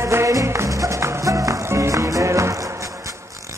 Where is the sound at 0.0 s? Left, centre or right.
Right.